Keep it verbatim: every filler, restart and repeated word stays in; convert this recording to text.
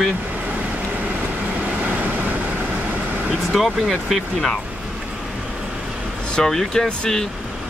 It's dropping at fifty now. So you can see.